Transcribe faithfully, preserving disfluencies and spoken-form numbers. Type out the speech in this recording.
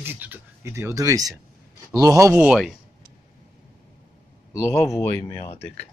Іди туди, іди, о, дивися. Луговой. Луговой мьодик.